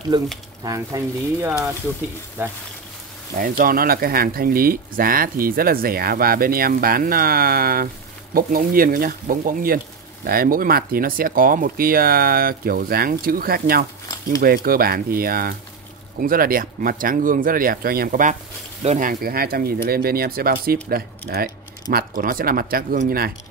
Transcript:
Lưng hàng thanh lý siêu thị đây. Đấy, do nó là cái hàng thanh lý, giá thì rất là rẻ và bên em bán bốc ngẫu nhiên nhá, bốc ngẫu nhiên. Đấy, mỗi mặt thì nó sẽ có một cái kiểu dáng chữ khác nhau, nhưng về cơ bản thì cũng rất là đẹp, mặt trắng gương rất là đẹp cho anh em các bác. Đơn hàng từ 200.000 trở lên bên em sẽ bao ship đây. Đấy, mặt của nó sẽ là mặt trắng gương như này.